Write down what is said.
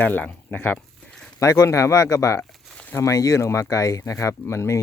ด้านหลังนะครับ หลายคนถามว่ากระบะทำไมยื่นออกมาไกลนะครับ มันไม่มี